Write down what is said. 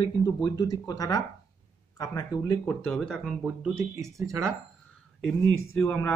কিন্তু বৈদ্যুতিক কথাটা আপনাকে উল্লেখ করতে হবে, তার কারণ বৈদ্যুতিক ইস্ত্রি ছাড়া এমনি ইস্ত্রিও আমরা